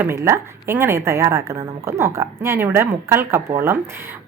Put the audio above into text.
ഇല്ല. എങ്ങനെ തയ്യാറാക്കുന്നത് നമുക്ക് നോക്കാം. ഞാനിവിടെ 3/4 കപ്പോളം